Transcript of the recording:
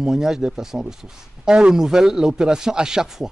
Témoignages des personnes ressources. On renouvelle l'opération à chaque fois.